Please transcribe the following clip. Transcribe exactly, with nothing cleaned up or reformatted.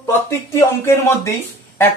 প্রত্যেকটি অঙ্কের মধ্যেই।